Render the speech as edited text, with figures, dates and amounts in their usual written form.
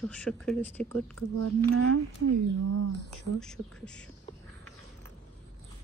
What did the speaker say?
Çok şükür ist die gut geworden, ne? Ja, çok şükür.